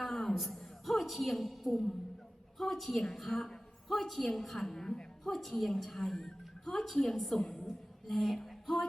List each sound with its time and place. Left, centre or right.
0.1 s a sound: centre
0.6 s a woman's voice: centre
5.3 s a woman's voice: centre
8.0 s speech: centre